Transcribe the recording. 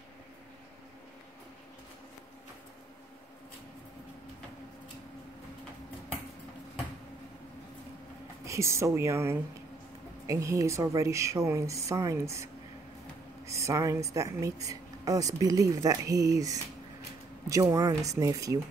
He's so young and he is already showing signs that makes us believe that he is Joanne's nephew.